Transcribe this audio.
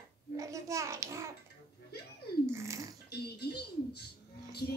İlginç.